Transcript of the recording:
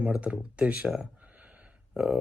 ಮಾಡ್ತಿರೋ ಉದ್ದೇಶ.